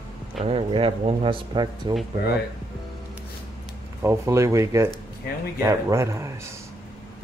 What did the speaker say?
Alright, we have one last pack to open up. Hopefully we get Can we get that red eyes.